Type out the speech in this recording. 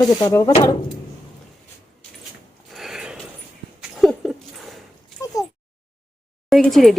যেতে হবে বাবা, ছাড়ো। হয়ে গেছি রেডি।